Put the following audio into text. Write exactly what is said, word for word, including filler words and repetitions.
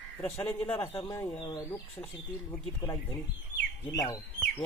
र सल्यान जिल्ला वास्तवमा लोक संस्कृति लोकगीतको लागि धनी जिल्ला हो।